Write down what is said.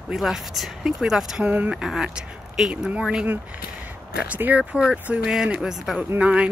I think we left home at 8 in the morning, got to the airport, flew in. It was about 9.